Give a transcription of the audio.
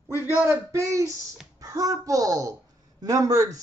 We've got a base purple, numbered